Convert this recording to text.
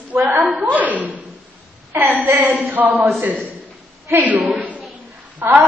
where I'm going." And then Thomas says, "Hey, Lord, I